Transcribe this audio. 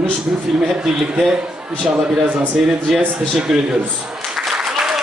Bu filmi hep birlikte inşallah birazdan seyredeceğiz. Teşekkür ediyoruz.